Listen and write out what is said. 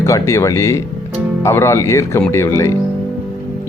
காட்டிய வழியை அவரால் ஏற்க முடியவில்லை.